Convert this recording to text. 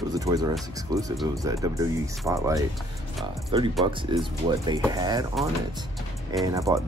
It was a Toys R Us exclusive. It was a WWE Spotlight. 30 bucks is what they had on it. And I bought